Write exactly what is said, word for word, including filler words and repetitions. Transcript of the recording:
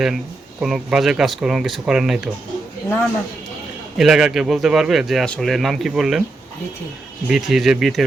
কোনো বাজে কাজ কোনো কিছু করেন নাই তো? না না। এলাকাকে বলতে পারবে যে আসলে নাম কি বললেন? বিথি। বিথি, যে বিথির।